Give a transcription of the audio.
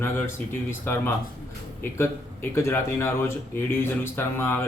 Junagadh city વિસ્તારમાં એક જ રાત્રિના રોજ એ ડિવિઝન વિસ્તારમાં આવેલ.